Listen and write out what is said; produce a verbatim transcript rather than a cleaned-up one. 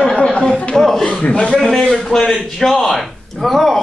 Oh. I'm gonna name it Planet John. Oh.